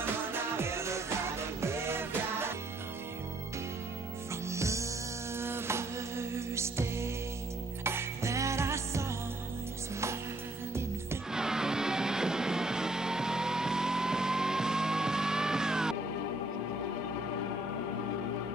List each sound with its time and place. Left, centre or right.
0.0 s music: right
4.5 s music: right
11.3 s music: centre